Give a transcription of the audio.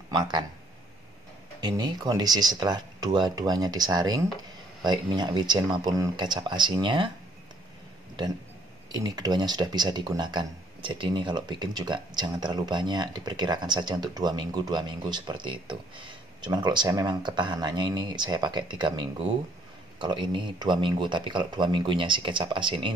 makan. Ini kondisi setelah dua-duanya disaring, baik minyak wijen maupun kecap asinnya. Dan ini keduanya sudah bisa digunakan. Jadi ini kalau bikin juga jangan terlalu banyak, diperkirakan saja untuk 2 minggu, 2 minggu seperti itu. Cuman kalau saya memang ketahanannya ini saya pakai 3 minggu, kalau ini 2 minggu. Tapi kalau 2 minggunya si kecap asin ini